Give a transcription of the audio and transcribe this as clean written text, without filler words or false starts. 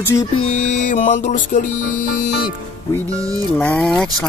GP, mantul sekali. Widih, next.